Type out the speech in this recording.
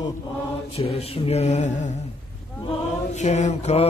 Pociesz mnie, bo Cię.